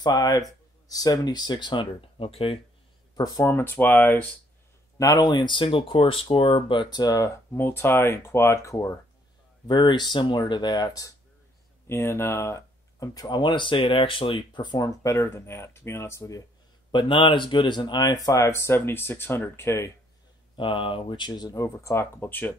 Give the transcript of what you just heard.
i5 7600, okay? Performance-wise, not only in single core score, but multi and quad core. Very similar to that. And I want to say it actually performs better than that, to be honest with you. But not as good as an i5 7600K, which is an overclockable chip.